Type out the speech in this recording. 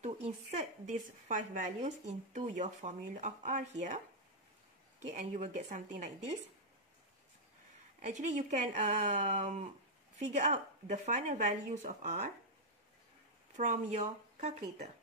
To insert these five values into your formula of R here. Okay, and you will get something like this. Actually, you can figure out the final values of R from your calculator.